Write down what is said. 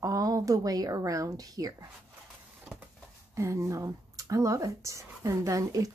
all the way around here. And I love it. And then it